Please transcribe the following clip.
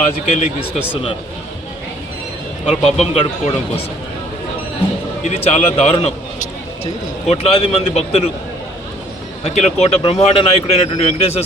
రాజకీయాల్లోకి తీసుకొస్తున్నారు వాళ్ళ పబ్బం గడుపుకోవడం కోసం. ఇది చాలా దారుణం. కోట్లాది మంది భక్తులు అఖిల కోట బ్రహ్మాండ నాయకుడైనటువంటి వెంకటేశ్వర.